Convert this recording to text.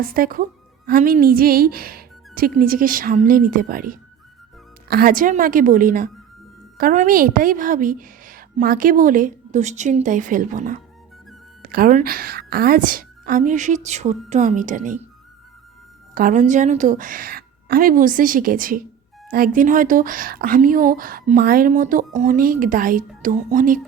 আজ দেখো আমি নিজেই ঠিক নিজেকে সামলে নিতে পারি। আজ আর মাকে বলি না, কারণ আমি এটাই ভাবি মাকে বলে দুশ্চিন্তায় ফেলবো না। কারণ আজ আমিও সেই ছোট্ট আমিটা নেই। কারণ জানো তো, আমি বুঝতে শিখেছি একদিন হয়তো আমিও মায়ের মতো অনেক দায়িত্ব, অনেক।